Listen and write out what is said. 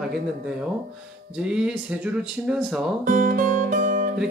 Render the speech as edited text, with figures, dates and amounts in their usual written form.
하겠는데요. 이제 이 세 줄을 치면서 이렇게.